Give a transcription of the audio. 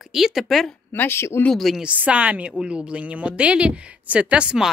І тепер наші улюблені, самі улюблені моделі – це тасма.